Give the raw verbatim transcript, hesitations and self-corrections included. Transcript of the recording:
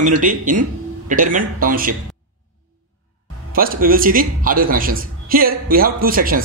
Community in Retirement Township. First, we will see the hardware connections. Here we have two sections.